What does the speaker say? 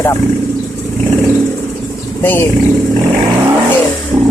ดับ เร่งอีก โอเค